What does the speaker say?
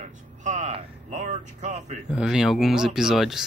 Vem alguns episódios.